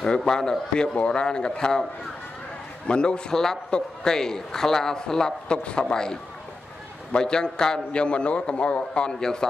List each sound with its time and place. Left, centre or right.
0.0 s a man's voice: centre
2.9 s a man's voice: centre